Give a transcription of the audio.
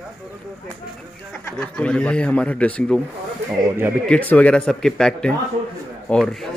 दोस्तों ये है हमारा ड्रेसिंग रूम और यहाँ पे किट्स वगैरह सबके पैक्ड हैं और।